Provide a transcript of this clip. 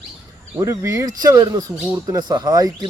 ഒരു വീഴ്ച വരുന്ന സുഹൃത്തിനെ സഹായിക്കുന്ന.